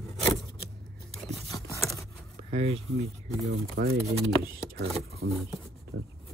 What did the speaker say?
Packaging material. I'm glad I didn't use styrofoam. That's